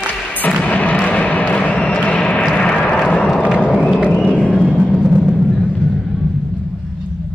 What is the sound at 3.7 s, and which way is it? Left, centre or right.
Music, centre.